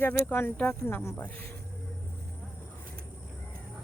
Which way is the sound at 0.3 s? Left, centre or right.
Left.